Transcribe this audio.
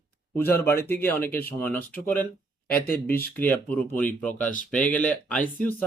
উজার বাড়িতে গিয়ে অনেকে সময় নষ্ট করেন। এতে বিষক্রিয়া পুরোপুরি প্রকাশ পেয়ে গেলে আইসিইউ।